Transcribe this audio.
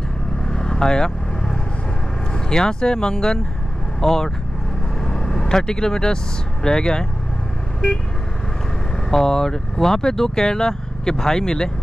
आया। यहाँ से मंगन और 30 किलोमीटर्स रह गया है। और वहाँ पे दो केरला के भाई मिले।